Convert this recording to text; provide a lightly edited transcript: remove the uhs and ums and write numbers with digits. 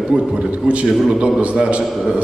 Put pored kuće je vrlo dobro.